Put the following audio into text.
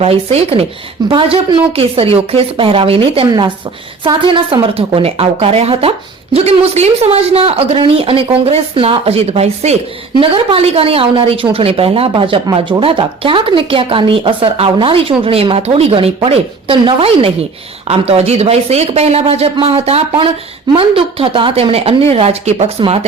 શેખને ભાજપનો કેસરીયો ખેસ પહેરાવીને તેમના સાથેના સમર્થકોને આવકાર્યા હતા. જો કે મુસ્લિમ સમાજના અગ્રણી અને કોંગ્રેસના અજીતભાઈ શેખ નગરપાલિકાની આવનારી ચૂંટણી પહેલા ભાજપમાં જોડાતા ક્યાંક ને ક્યાંક આની અસર આવનારી ચૂંટણીમાં થોડી ઘણી પડે તો નવાઈ નહીં. આમ તો અજીતભાઈ શેખ પહેલા ભાજપમાં હતા, પણ મન દુઃખ થતા તેમણે અન્ય રાજકીય પક્ષમાં.